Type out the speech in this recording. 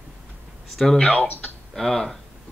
Still no? No. Ah.